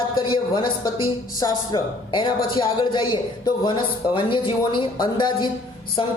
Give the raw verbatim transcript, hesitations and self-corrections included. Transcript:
કરીએ વનસ્પતિ શાસ્ત્ર. એના પછી આગળ જઈએ તો વનસ વન્યજીવોની અંદાજિત સંખ્યા.